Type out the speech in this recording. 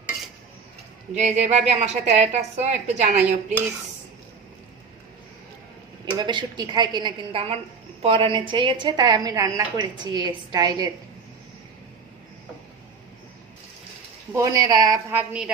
যে যেভাবে আমার সাথে অ্যাড আসছো একটু জানাইও প্লিজ, এভাবে শুটকি খায় কিনা, কিন্তু আমার পরাণে চেয়েছে তাই আমি রান্না করেছি এই স্টাইলের। বোনেরা, ভাগ্নিরা।